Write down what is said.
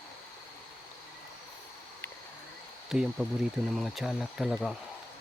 Ito yung paborito ng mga tiyanak talaga.